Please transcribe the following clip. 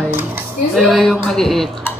Pero yung maliit.